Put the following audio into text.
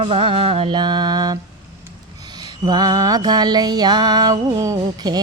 વાલા. વાઘા લઈ આવું.